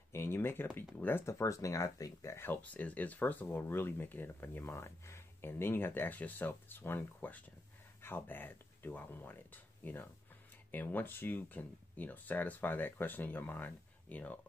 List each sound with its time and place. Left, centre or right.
0.1 s speech: left
1.2 s speech: left
2.3 s speech: left